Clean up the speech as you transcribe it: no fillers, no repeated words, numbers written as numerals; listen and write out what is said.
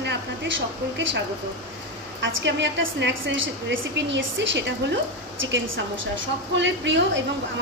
আপনাদের সকলকে স্বাগত। আজকে আমি একটা স্ন্যাক্স রেসিপি নিয়ে এসেছি, সেটা হলো চিকেন সামোসা। সকলের প্রিয় এবং